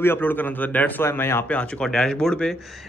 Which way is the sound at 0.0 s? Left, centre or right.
Centre.